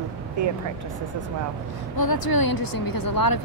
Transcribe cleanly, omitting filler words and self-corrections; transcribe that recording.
their practices as well. Well, that's really interesting because a lot of